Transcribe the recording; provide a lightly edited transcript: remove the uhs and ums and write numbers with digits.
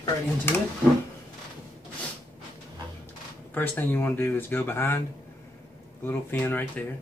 Right into it. First thing you want to do is go behind the little fin right there.